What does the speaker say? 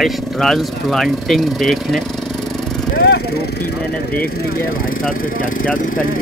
इस ट्रांसप्लांटिंग देखने, जो कि मैंने देख ली है, भाई साहब से चर्चा भी कर ली।